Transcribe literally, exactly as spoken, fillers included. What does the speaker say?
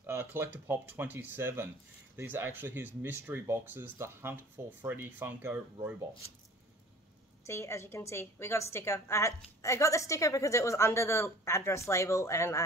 Uh, Collector Pop twenty-seven. These are actually his mystery boxes, the Hunt for Freddy Funko Robot. See, as you can see, we got a sticker. I had, I got the sticker because it was under the address label and I